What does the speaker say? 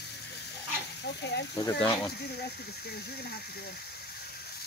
Okay, I'm too tired Look at that one. to do the rest of the stairs. You're gonna have to do them.